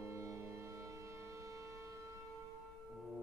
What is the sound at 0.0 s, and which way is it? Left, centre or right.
Music, right.